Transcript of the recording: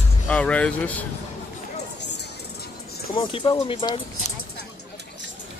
Outrageous. Come on, keep up with me, baby.